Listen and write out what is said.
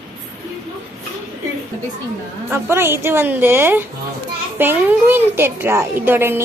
அப்புறம் இது வந்து பெங்குவின் டெட்ரா. இதோட.